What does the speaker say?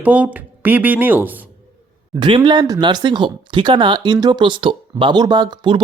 Report PB news. Dreamland nursing home, ঠিকানা ইন্দ্রপ্রস্থ, বাবুরবাগ, পূর্ব।